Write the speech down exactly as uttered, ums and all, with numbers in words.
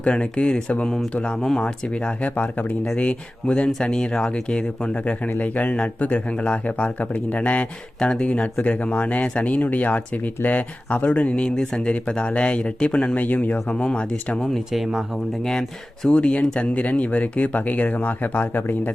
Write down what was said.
சுக்கிரனுக்கு ரிஷபமும் துலாமும் ஆட்சி வீடாக பார்க்கப்படுகின்றது. புதன், சனி, ராகு, கேது போன்ற கிரக நிலைகள் நட்பு கிரகங்களாக பார்க்கப்படுகின்றன. தனது நட்பு கிரகமான சனியினுடைய ஆட்சி வீட்டில் அவருடன் இணைந்து சஞ்சரிப்பதால இரட்டிப்பு நன்மையும் யோகமும் அதிர்ஷ்டமும் நிச்சயமாக உண்டுங்க. சூரியன், சந்திரன் இவருக்கு பகை கிரகமாக பார்க்கப்படுகின்றது.